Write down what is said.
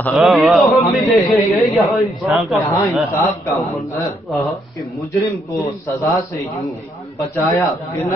कभी तो हम भी देखेंगे यहाँ इंसाफ का मंजर, कि मुजरिम को सजा से यूं बचाया।